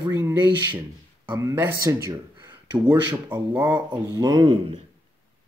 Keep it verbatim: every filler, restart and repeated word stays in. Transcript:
Nation a messenger to worship Allah alone.